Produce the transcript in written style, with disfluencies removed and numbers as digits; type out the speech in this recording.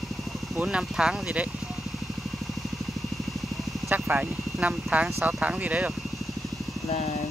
4-5 tháng gì đấy. Chắc phải 5 tháng, 6 tháng gì đấy rồi. Là.